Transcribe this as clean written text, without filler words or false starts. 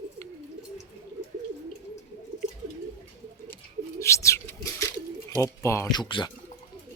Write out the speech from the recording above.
Hoppa, çok güzel.